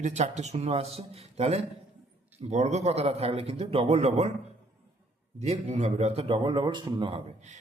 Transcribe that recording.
চারটে শূন্য আসছে। তাহলে বর্গ কথাটা থাকলে কিন্তু ডবল ডবল দিয়ে গুণ হবে, অর্থাৎ ডবল ডবল শূন্য হবে।